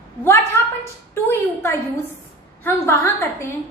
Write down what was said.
What happened to you का use हम वहां करते हैं।